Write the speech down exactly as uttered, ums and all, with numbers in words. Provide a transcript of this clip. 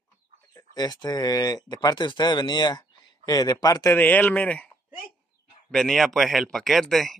Este, de parte de ustedes venía, eh, de parte de él, mire. Sí. Venía pues el paquete.